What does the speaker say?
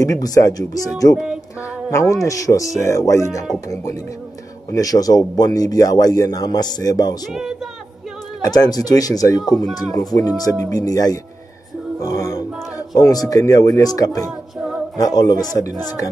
Ebi busaa Job sɛ, "Job, na wonyɛ sure sɛ woayɛ Nyankopɔn bɔne bi? Wonyɛ sure sɛ wo bɔne bi a woayɛ na ama sɛɛ ba wo soɔ?" At times situations a yɛkɔ mu nti nkurɔfoɔ nim sɛ biribi ne yɛayɛ. Ɔhu sikani a wanya sika pɛn na all of a sudden sika.